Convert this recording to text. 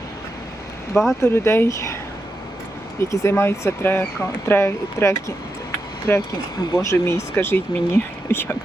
Багато людей, які займаються трекінг, боже мій, скажіть мені, як.